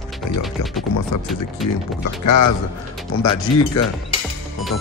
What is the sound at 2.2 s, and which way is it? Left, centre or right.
Speech, left.